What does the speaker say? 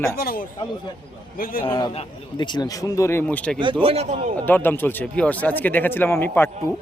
না। দেখছিলেন সুন্দর এই মহিষটা কিন্তু দরদাম চলছে। ভিউয়ার্স, আজকে দেখাচ্ছিলাম আমি পার্ট 2।